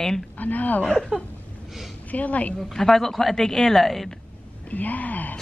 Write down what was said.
I know. I feel like... Have I got quite a big earlobe? Yeah.